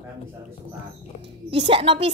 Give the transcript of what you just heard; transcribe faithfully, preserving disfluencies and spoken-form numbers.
Kan misalnya Surati. Isekno.